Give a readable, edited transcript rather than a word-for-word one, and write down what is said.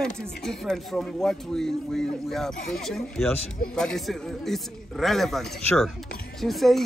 It is different from what we are preaching. Yes. But it's relevant. Sure. She says.